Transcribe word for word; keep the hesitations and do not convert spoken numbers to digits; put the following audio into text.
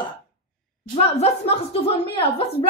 Was machst du von mir? Was?